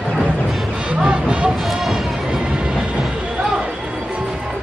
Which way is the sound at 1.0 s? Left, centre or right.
Right.